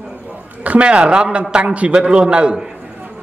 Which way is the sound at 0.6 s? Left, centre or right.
Right.